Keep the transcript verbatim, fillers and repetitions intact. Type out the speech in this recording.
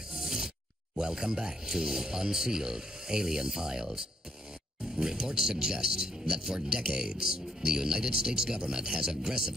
Welcome back to Unsealed Alien Files. Reports suggest that for decades, the United States government has aggressively